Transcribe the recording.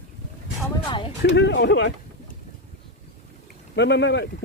เอาไม่ไหว เอาไม่ไหว ไม่ไม่ไม่ไม่